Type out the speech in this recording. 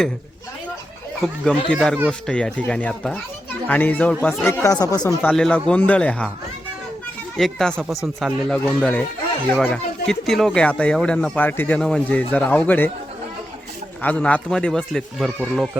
खूप गमतीदार गोष्ट आहे या ठिकाणी आता. आणि जवळपास एक तासापासून चाललेला गोंधळ आहे हा, एक तासापासून चाललेला गोंधळ आहे. हे बघा किती लोक आहे. आता एवढ्यांना पार्टी देणं म्हणजे जरा अवघड आहे. अजून आतमध्ये बसलेत भरपूर लोक.